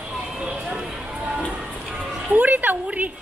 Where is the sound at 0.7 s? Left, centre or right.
Right.